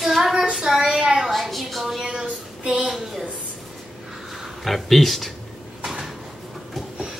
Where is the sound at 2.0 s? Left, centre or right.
Right.